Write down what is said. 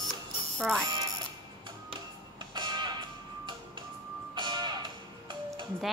Right. And